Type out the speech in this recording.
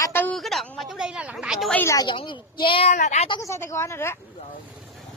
Từ cái đoạn mà chú đi là lặn đại chú y là dọn ve là ai tới cái xe tay này rồi đó.